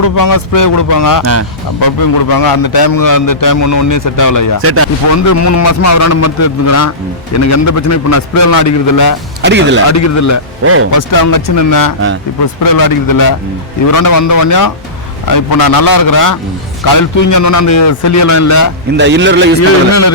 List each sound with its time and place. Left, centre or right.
0.0 s a man's voice: left
1.2 s speech: right
2.3 s a man's voice: left
4.5 s speech: right
5.1 s a man's voice: left
9.4 s speech: right
9.8 s a man's voice: left
10.6 s speech: right
10.9 s a man's voice: left
18.9 s a man's voice: right
19.9 s a man's voice: left